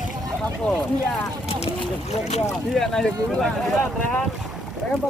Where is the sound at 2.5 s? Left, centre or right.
Centre.